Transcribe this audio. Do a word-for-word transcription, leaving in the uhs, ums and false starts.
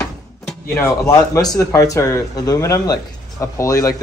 You know, a lot, most of the parts are aluminum, like a pulley like